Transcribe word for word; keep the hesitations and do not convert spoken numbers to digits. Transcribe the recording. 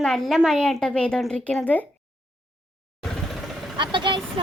നല്ല മഴയാണ് കേട്ടോ പെയ്തോണ്ടിരിക്കുന്നത്. അപ്പൊ ഗൈസ്.